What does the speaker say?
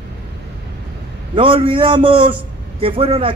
No olvidamos que fueron